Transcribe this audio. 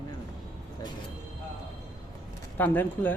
টান দেন খুলে।